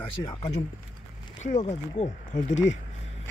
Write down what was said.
날씨 약간 좀 풀려가지고 벌들이.